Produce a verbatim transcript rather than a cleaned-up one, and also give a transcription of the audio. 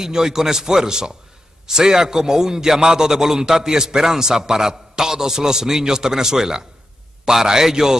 Y con esfuerzo, sea como un llamado de voluntad y esperanza para todos los niños de Venezuela. Para ellos.